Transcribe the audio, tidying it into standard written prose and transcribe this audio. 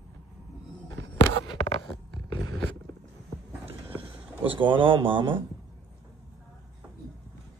What's going on, Mama?